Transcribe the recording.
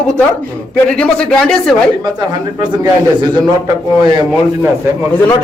কবুতর পেটে ডিম আছে, গ্যারান্টি আছে ভাই? ডিম বাচ্চার 100% গ্যারান্টি আছে। যে নটটা মল্টিন আছে। এই যে।